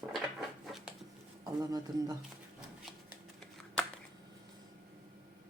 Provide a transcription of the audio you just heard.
Alamadım da.